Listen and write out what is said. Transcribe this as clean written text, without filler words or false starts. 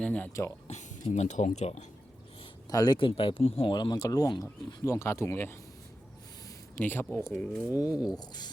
นั่นเนี่ยเจาะแมงวันทองเจาะ ถ้าเล็กเกินไปผมห่อแล้วมันก็ร่วงครับร่วงคาถุงเลย นี่ครับ โอ้โห